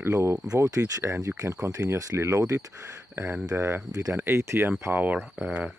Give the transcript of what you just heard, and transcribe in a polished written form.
Low voltage, and you can continuously load it, and with an 80 amp hour.